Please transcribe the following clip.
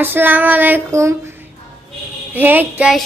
Assalamu alaikum. Hey guys.